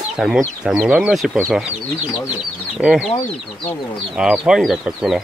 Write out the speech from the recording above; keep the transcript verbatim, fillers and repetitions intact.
잘못, 잘못 왔나 싶어서. 이게 맞아요. 어. 포항이 가까워가지고. 아, 포항이 가깝구나.